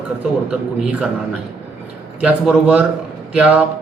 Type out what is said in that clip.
प्रकारचं वर्तन कुणीही करणार नाही. त्याचबरोबर त्या.